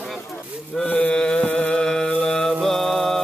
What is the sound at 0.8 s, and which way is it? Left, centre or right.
Mantra, centre.